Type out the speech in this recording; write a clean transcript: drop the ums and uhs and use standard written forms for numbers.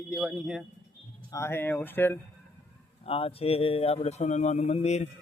દેવાની છે. આ છે હોસ્ટેલ, આ છે આપણે સોનલમાનું મંદિર.